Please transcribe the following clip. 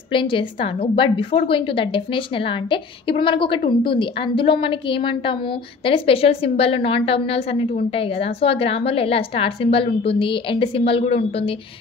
Explain చేస్తాను. But before going to that definition ఎలా అంటే, ఇప్పుడు మనకు ఒకటి ఉంటుంది, అందులో మనకి ఏమంటాము, దాని special symbol, non terminals అనేటివి ఉంటాయి కదా. సో ఆ గ్రామర్లో ఎలా స్టార్ట్ సింబల్ ఉంటుంది, ఎండ్ సింబల్ కూడా ఉంటుంది.